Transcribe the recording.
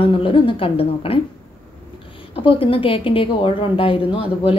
എന്നുള്ളവരൊന്ന് കണ്ടു നോക്കണേ. അപ്പോൾ ഇന്ന് കേക്കിന്റെയൊക്കെ ഓർഡർ ഉണ്ടായിരുന്നു. അതുപോലെ.